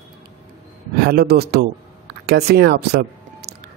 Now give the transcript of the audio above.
Hello दोस्तों, कैसे हैं आप सब।